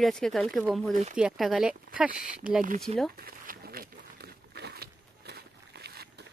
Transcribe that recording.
আজকে কালকে ব্রহ্মদৈত্যী একটা গালে ঠাস লাগিয়েছিল।